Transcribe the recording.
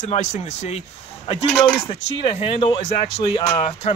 A nice thing to see. I do notice the Cheetah handle is actually kind